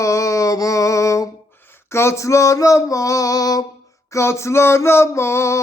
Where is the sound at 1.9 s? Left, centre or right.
Left.